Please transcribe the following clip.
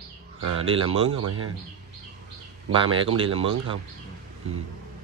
À, đi làm mướn không ha? Ba mẹ cũng đi làm mướn không? Ừ.